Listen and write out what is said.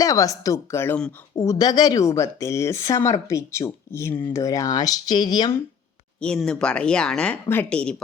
വസ്തുക്കളും ഉദകരൂപത്തിൽ സമർപ്പിച്ചു. എന്തൊരാശ്ചര്യം എന്ന് പറയാണ് ഭട്ടേരി.